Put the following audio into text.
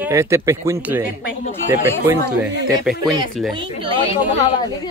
Es tepezcuintle. Tepezcuintle. Tepezcuintle.